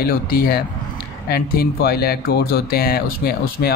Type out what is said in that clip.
होती है and thin foil electrodes होते हैं, उसमें।